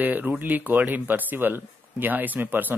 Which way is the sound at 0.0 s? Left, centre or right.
Right.